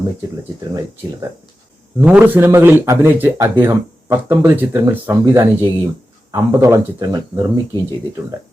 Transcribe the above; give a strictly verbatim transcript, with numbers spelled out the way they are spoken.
നിർമ്മിച്ചിട്ടുള്ള ചിത്രങ്ങളിൽ ചിലത്. നൂറ് സിനിമകളിൽ അഭിനയിച്ച് അദ്ദേഹം പത്തൊമ്പത് ചിത്രങ്ങൾ സംവിധാനം ചെയ്യുകയും അമ്പതോളം ചിത്രങ്ങൾ നിർമ്മിക്കുകയും ചെയ്തിട്ടുണ്ട്.